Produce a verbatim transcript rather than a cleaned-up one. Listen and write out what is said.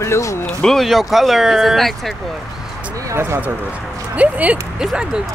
Blue. Blue is your color. This is like turquoise. That's not turquoise. This is, it's like a.